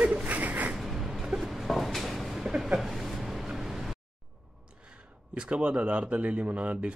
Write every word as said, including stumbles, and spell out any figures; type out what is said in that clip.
इसके बाद आधार ते ले ली मना आधी।